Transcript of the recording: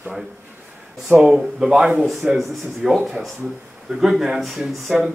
Right? So the Bible says, this is the Old Testament, the good man sins 7